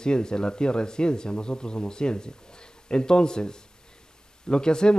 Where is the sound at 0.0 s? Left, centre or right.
Left.